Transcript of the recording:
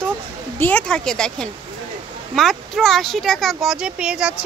দিয়ে থাকে। দেখেন মাত্র 80 টাকা গজে পেয়ে যাচ্ছে।